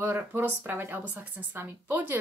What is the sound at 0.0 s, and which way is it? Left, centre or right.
Speech, right.